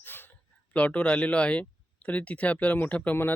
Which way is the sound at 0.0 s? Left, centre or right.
Left.